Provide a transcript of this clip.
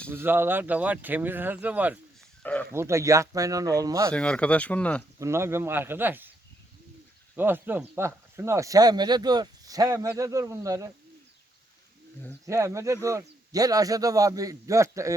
Buzağlar da var, temiz da var. Burada yatmayla olmaz. Senin arkadaş bunlar. Bunlar benim arkadaş. Dostum bak şuna sevme de dur. Sevme de dur bunları. Sevme de dur. Gel aşağıda var bir dört.